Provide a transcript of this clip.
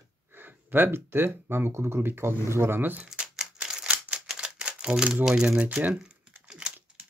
Va bitta mana bu kubik Rubikni oldin buzib olamiz. Oldin buzib olgandan keyin.